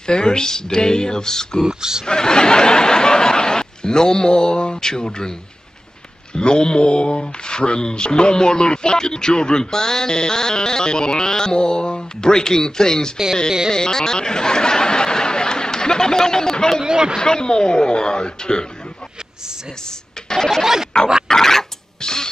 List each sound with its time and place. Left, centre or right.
0.0 s speech: left
1.7 s speech: right
2.0 s speech: left
6.3 s speech: left
16.8 s speech: right
17.2 s speech: left
20.2 s a sound: left
20.6 s speech: centre
21.3 s a sound: centre
22.0 s music: left